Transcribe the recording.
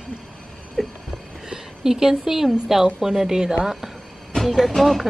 You can see himself when I do that. He gets welcome.